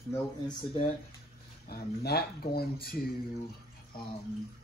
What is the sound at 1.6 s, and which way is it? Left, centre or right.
Speech, left.